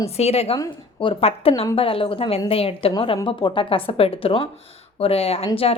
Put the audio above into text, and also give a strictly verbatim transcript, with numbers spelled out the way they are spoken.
சீரகம், ஒரு பத்து நம்பர் அளவுக்கு தான் வெந்தயம் எடுத்துக்கணும். ரொம்ப போட்டால் கசப்பு எடுத்துரும். ஒரு அஞ்சாறு.